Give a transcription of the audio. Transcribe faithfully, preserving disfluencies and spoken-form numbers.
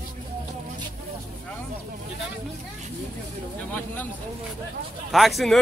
Taksi.